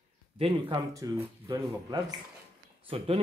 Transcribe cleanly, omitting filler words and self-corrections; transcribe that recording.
Then you come to donning of gloves. So donning